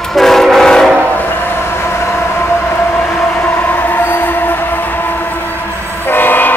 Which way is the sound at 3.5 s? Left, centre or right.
Left.